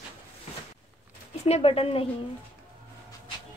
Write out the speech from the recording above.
इसमें बटन नहीं है।